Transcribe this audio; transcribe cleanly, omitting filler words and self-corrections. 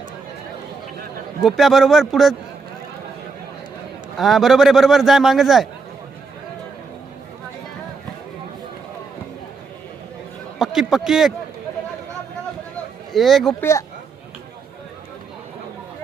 गोप्या बरोबर पुढं. हा, बरोबर आहे, बरोबर. जाय मागं जाय. पक्की पक्की एक ए गोप्या.